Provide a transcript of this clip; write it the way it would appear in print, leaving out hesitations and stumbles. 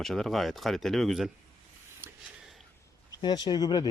Maçalar gayet kaliteli ve güzel. Her şey gübre.